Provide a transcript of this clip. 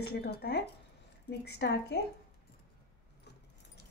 Bracelet होता है। Next आके।